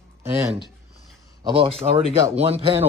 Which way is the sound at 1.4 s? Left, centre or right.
Right.